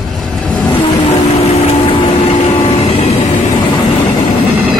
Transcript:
(no speech)